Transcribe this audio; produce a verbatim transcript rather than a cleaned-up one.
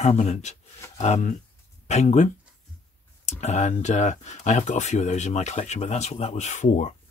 Permanent um, penguin, and uh, I have got a few of those in my collection, but that's what that was for.